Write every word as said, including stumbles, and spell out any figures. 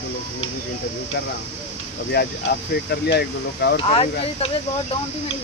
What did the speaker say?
दो लोग से मिल के इंटरव्यू कर रहा हूँ। अभी आज आपसे कर लिया, एक दो लोग का और करूँगा। आज मेरी तबीयत बहुत डाउन थी, मेरी।